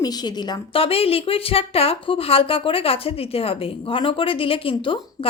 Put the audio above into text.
মিশিয়ে দিলাম। তবে এই লিকুইড সারটা খুব হালকা করে গাছে দিতে হবে, ঘন করে দিলে কিন্তু